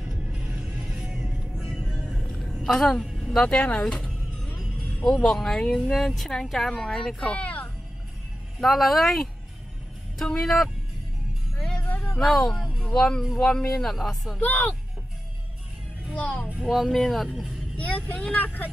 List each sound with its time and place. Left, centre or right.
0.0 s music: centre
1.2 s music: centre
2.4 s a sound: centre
2.8 s a woman's voice: centre
3.4 s speech: left
5.0 s speech: centre
7.2 s speech: left
8.5 s speech: centre
12.1 s speech: centre
13.7 s speech: centre
14.4 s speech: left
16.2 s speech: centre
16.6 s speech: centre
17.7 s speech: left